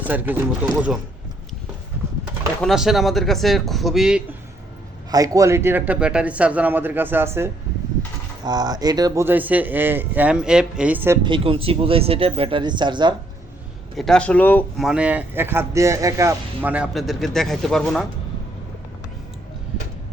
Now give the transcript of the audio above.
4 কেজির মতো ওজন। এখন আসেন, আমাদের কাছে খুবই হাই কোয়ালিটির একটা ব্যাটারি চার্জার আমাদের কাছে আছে। এটা বোঝাইছে MFHF frequency বোঝাইছে। এটা ব্যাটারি চার্জার। এটা আসলেও মানে এক হাত দিয়ে একা মানে আপনাদেরকে দেখাইতে পারবো না।